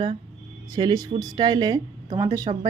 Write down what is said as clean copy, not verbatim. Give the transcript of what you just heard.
Shelley's food স্টাইলে তোমাদের সবাই।